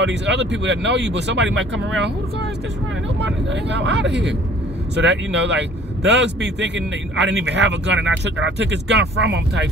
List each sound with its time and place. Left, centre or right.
0.0 s speech: right
3.2 s speech: right